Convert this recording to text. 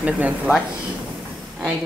Met mijn vlag. Eigenlijk.